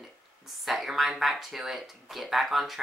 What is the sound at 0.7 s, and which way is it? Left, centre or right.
Speech, centre.